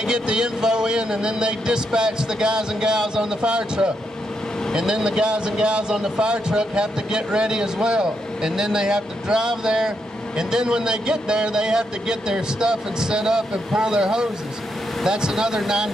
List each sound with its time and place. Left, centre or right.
0.0 s speech: centre